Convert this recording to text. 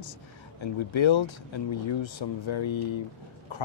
And we build and we use some very